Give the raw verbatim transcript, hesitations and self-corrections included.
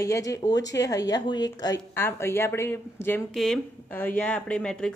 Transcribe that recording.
અહીંયા જે ઓ છે, અહીંયા હું એક આમ અહીંયા આપણે જેમ કે અહીંયા આપણે મેટ્રિક્સ.